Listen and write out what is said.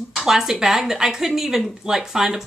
plastic bag that I couldn't even like find a